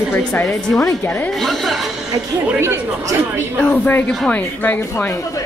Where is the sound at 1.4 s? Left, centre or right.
Centre.